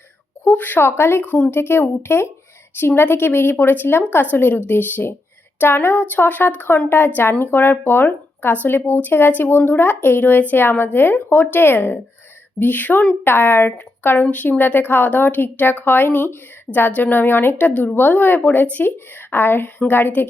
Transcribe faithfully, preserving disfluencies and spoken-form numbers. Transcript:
খুব সকালে ঘুম থেকে উঠে সিমলা থেকে বেরিয়ে পড়েছিলাম কাসলের উদ্দেশ্যে। টানা ছ সাত ঘন্টা জার্নি করার পর কাসলে পৌঁছে গেছি বন্ধুরা। এই রয়েছে আমাদের হোটেল। ভীষণ টায়ার্ড, কারণ সিমলাতে খাওয়া দাওয়া ঠিকঠাক হয়নি, যার জন্য আমি অনেকটা দুর্বল হয়ে পড়েছি। আর গাড়ি থেকে।